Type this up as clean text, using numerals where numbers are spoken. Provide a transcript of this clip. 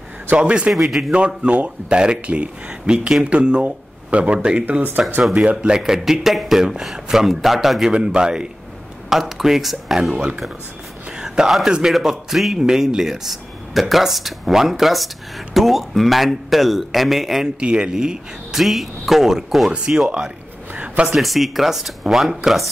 So obviously we did not know directly. We came to know about the internal structure of the earth like a detective from data given by earthquakes and volcanoes. The earth is made up of three main layers. The crust, one crust, two mantle, M-A-N-T-L-E, three core, C-O-R-E. First let's see crust, one crust.